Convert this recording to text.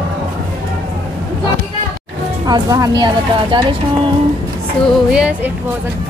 अब हामी अब त जाँदैछौँ। So yes, it was a